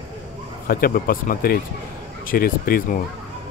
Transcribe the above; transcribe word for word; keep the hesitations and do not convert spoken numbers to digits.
Хотя бы посмотреть через призму.